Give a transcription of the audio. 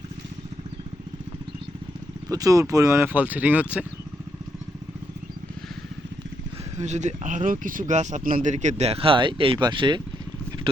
প্রচুর পরিমাণে ফল সেটিং হচ্ছে। আমি যদি আরও কিছু গাছ আপনাদেরকে দেখাই এই পাশে একটু।